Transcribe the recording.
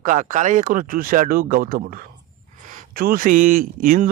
కలయికను చూశాడు గౌతముడు. చూసి.